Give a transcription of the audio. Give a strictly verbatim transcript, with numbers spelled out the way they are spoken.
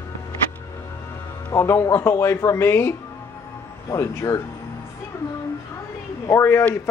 Oh, don't run away from me. What a jerk. Sing along holiday hit. Oreo, you